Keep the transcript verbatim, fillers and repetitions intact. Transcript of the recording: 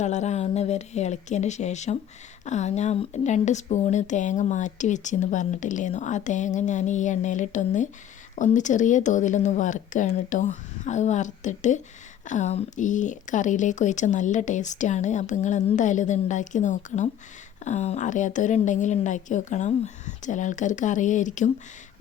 കളറാകുന്ന വരെ ഇളക്കിയതിന് ശേഷം ഞാൻ രണ്ട് സ്പൂണ് തേങ്ങ മാറ്റി വെച്ചെന്ന് പറഞ്ഞിട്ടില്ലേന്നു. ആ തേങ്ങ ഞാൻ ഈ എണ്ണയിലിട്ടൊന്ന് ഒന്ന് ചെറിയ തോതിലൊന്ന് വറുക്കുകയാണ് കേട്ടോ. അത് വറുത്തിട്ട് ഈ കറിയിലേക്ക് ഒഴിച്ചാൽ നല്ല ടേസ്റ്റാണ്. അപ്പോൾ നിങ്ങൾ എന്തായാലും ഇത് ഉണ്ടാക്കി നോക്കണം. അറിയാത്തവരുണ്ടെങ്കിൽ ഉണ്ടാക്കി നോക്കണം. ചില ആൾക്കാർക്ക് അറിയായിരിക്കും.